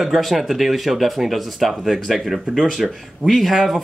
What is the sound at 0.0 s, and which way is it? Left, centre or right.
Speech, centre.